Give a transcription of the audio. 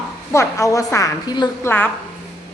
บทอวสานที่ลึกลับ